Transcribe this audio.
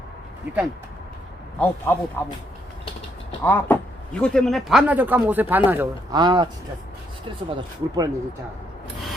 일단 아우, 바보 바보. 아, 이것 때문에 반나절 까먹었어요, 반나절. 아, 진짜 스트레스 받아 죽을 뻔했네, 진짜.